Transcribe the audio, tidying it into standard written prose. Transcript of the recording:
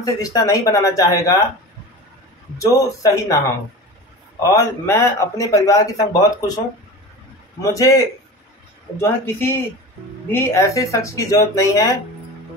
से रिश्ता नहीं बनाना चाहेगा जो सही ना हो। और मैं अपने परिवार के संग बहुत खुश हूँ। मुझे जो है किसी भी ऐसे शख्स की ज़रूरत नहीं है।